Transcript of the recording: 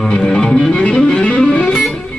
(no speech)